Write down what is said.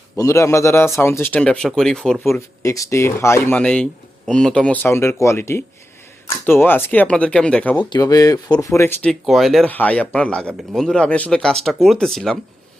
বন্ধুরা, আমরা যারা সাউন্ড সিস্টেম ব্যবসা করি, 44XT high মানেই অন্যতম সাউন্ডের কোয়ালিটি। তো আজকে আপনাদেরকে আমি দেখাবো কিভাবে 44XT কয়েলের হাই আপনারা লাগাবেন। বন্ধুরা, আমি আসলে কাজটা করতেছিলাম।